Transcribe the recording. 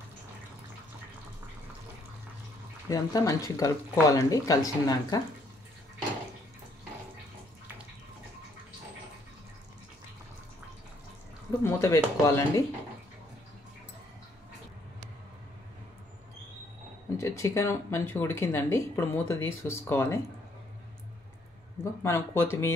ఇదంతా మంచిగా కలుపుకోవాలండి. కలిసిందాక ఇప్పుడు మూత పెట్టుకోవాలండి. మంచిగా చికెన్ మంచిగా ఉడికిందండి. ఇప్పుడు మూత తీసి చూసుకోవాలి. మనం కొత్తిమీర.